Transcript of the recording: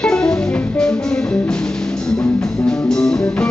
(no speech)